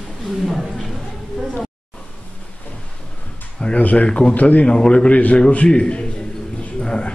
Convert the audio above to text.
La casa del contadino con le prese così.